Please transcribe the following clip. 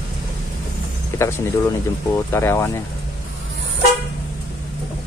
Kita kesini dulu nih jemput karyawannya.